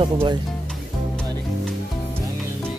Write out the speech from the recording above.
Ako ba?